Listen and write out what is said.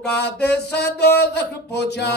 का देसा दोज़ख पहुंचा।